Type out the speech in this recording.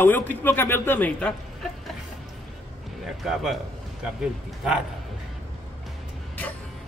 Eu pinto meu cabelo também, tá? Ele acaba cabelo pintado, rapaz.